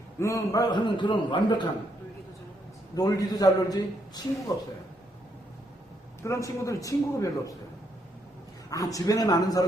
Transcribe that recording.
막 하는 그런 완벽한 놀기도 잘 놀지. 놀기도 잘 놀지 친구가 없어요. 그런 친구들이 친구가 별로 없어요. 아, 주변에 많은 사람.